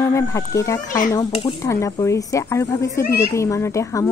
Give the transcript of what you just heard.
ভাতকেইটা খাই লওঁ, বহুত ঠাণ্ডা পৰিছে। আৰু ভাবিছোঁ ভিডিঅ'টো ইমানতে সামৰোঁ।